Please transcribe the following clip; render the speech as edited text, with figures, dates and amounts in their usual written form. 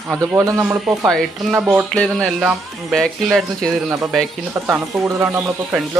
അതുപോലെ നമ്മളിപ്പോൾ ഫൈറ്ററിന്റെ ബോട്ടിലിരുന്ന് എല്ലാം ബാക്കിലായിരുന്നു ചെയ്തിരുന്നത്. അപ്പോൾ ബാക്കിൽ ഇപ്പോൾ തണുപ്പ് കൂടുതലാണ്, നമ്മളിപ്പോൾ ഫ്രണ്ടിലോട്ട്.